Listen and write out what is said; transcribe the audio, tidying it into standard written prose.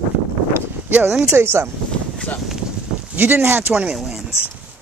Yo, let me tell you something. What's up? You didn't have tournament wins.